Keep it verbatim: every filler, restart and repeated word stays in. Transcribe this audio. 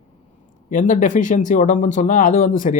எந்த டெஃபிஷியன்சி உடம்புன்னு சொன்னால் அது வந்து சரியாக.